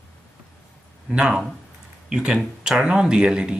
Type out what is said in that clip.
Now you can turn on the LED.